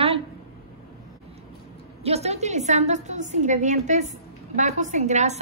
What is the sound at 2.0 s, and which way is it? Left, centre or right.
A woman's voice, right.